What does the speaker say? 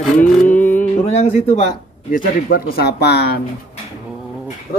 Turunnya ke situ, Pak. Biasa dibuat resapan. Oh. Terus.